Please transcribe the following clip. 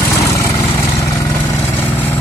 (no speech)